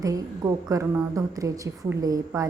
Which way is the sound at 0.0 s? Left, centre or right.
Centre.